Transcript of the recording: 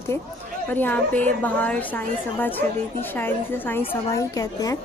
थे। और यहाँ पे बाहर साईं सभा चल रही थी, शायद इसे साईं सभा ही कहते हैं।